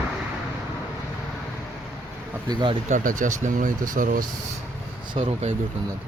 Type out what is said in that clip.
आपली गाडी टाटाची असल्यामुळे इथं सर्व सर्व काही भेटून जातं.